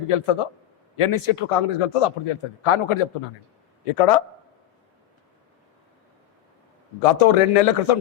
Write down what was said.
గెలుతుందో, ఎన్ని సీట్లు కాంగ్రెస్ గెలుతుందో అప్పుడు తెలుస్తుంది. కానీ ఒకటి చెప్తున్నాను నేను, ఇక్కడ గత 2 నెలల క్రితం.